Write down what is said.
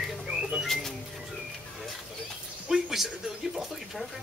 100 and, was it? Yeah, I thought you programmed.